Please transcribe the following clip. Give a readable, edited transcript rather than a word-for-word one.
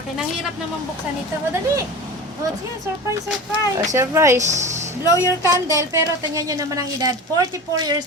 Ang hirap naman buksan ito. O, dali. O, sige, surprise, surprise. Oh, surprise. Blow your candle, pero tingnan nyo naman ang edad. 44 years.